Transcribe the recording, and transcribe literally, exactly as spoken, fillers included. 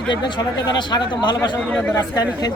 দেখবেন, সবাইকে জানাই স্বাগতম, ভালোবাসা, অভিনন্দন। আজকে আমি।